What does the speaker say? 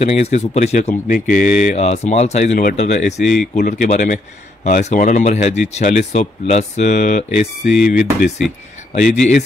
करेंगे इसके super Asia company के small size inverter AC cooler के बारे में। इसका मॉडल नंबर है जी 4600 plus AC with DC। ये जी।